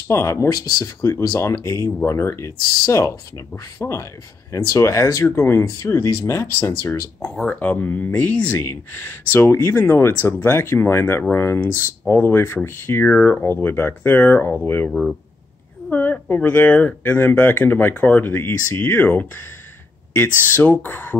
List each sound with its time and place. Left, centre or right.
0.1 s speech: left
0.5 s speech: left
1.0 s speech: left
7.5 s speech: left
14.9 s speech: centre
15.9 s a sound: left
16.3 s speech: left